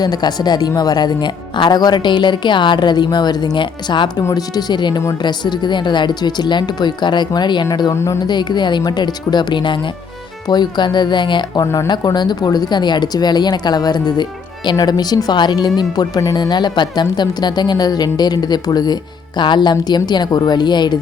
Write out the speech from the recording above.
அந்த கசடு அதிகமாக வராதுங்க. அரைகுறை டெய்லருக்கே ஆர்டர் அதிகமாக வருதுங்க. சாப்பிட்டு முடிச்சுட்டு சரி 2-3 ட்ரெஸ் இருக்குது என்றதை அடித்து வச்சிடலான்ட்டு போய் உட்காரதுக்கு முன்னாடி என்னோடது ஒன்று ஒன்று தான் இருக்குது, அதை மட்டும் அடிச்சு கொடு அப்படின்னாங்க. போய் உட்கார்ந்தது தாங்க. ஒன்று ஒன்றா கொண்டு வந்து பொழுதுக்கு அதை அடித்த வேலையே எனக்கு அளவாக இருந்தது. என்னோடய மிஷின் ஃபாரின்லேருந்து இம்போர்ட் பண்ணினதுனால 10 அமுத்து அமுத்துனா தாங்க என்னோட ரெண்டே ரெண்டு தான் புழுகு. காலில் அமுத்தி அமுத்தி எனக்கு ஒரு வழியே ஆயிடுது.